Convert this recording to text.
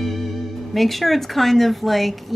Make sure it's kind of like